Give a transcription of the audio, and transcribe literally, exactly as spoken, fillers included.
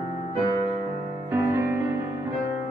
(no speech)